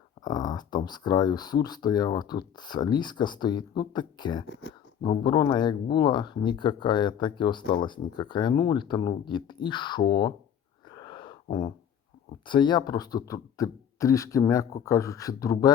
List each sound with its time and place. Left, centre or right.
0.2 s a sound: centre
0.9 s speech: centre
4.4 s speech: left
5.0 s speech: centre
10.8 s wheeze: centre
12.5 s speech: centre